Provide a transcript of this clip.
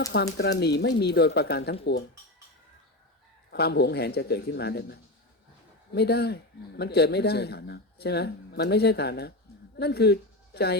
ความตระหนี่ไม่มีโดยประการทั้งปวง ความหวงแหนจะเกิดขึ้นมาได้ไหม ไม่ได้ มันเกิดไม่ได้ ใช่ฐานะ ใช่ไหมมันไม่ใช่ฐานะ นั่นคือใจ